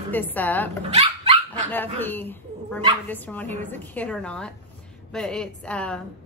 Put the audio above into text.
This up. I don't know if he remembered this from when he was a kid or not, but it's